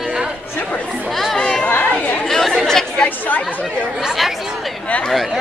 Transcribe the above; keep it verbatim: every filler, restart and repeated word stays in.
Super. Hi. You guys shy? Absolutely. All right.